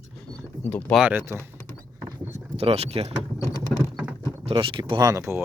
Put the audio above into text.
До пари то трошки погано поводиться.